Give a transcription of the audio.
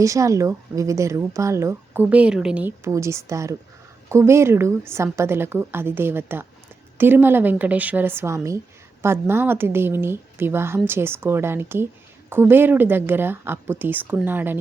దేశాల్లో వివిధ రూపాల్లో కుబేరుడిని పూజిస్తారు. కుబేరుడు సంపదలకు అధిదేవత. తిరుమల వెంకటేశ్వర స్వామి పద్మావతి దేవిని వివాహం చేసుకోవడానికి కుబేరుడి దగ్గర అప్పు తీసుకున్నాడని.